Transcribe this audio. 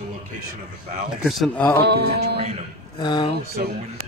The location of the valves. Dickerson, ah, okay. To drain them. So when